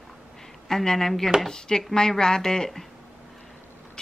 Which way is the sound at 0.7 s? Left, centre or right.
Centre.